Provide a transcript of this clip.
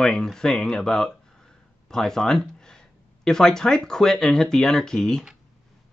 Thing about Python. If I type quit and hit the enter key,